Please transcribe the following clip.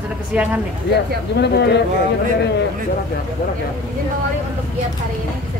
Sudah kesiangan nih. Iya, gimana Pak Wali? Jarak ya, jarak ya. Izin Pak Wali, untuk giat hari ini bisa